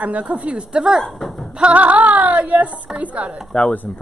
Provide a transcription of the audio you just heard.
I'm going to confuse. Divert! Ha ha ha! Yes, Grace got it. That was impressive.